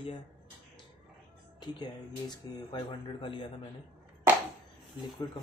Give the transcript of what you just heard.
है, ठीक है। ये इसके 500 का लिया था मैंने। लिक्विड।